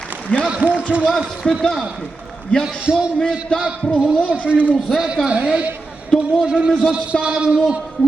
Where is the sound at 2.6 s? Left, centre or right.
Right.